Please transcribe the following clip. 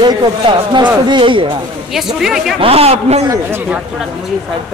यही कोफ्ता अपना स्टूडियो यही है। ये स्टूडियो है क्या? हाँ, अपना ही है।